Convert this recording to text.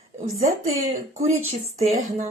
Взяти курячі стегна.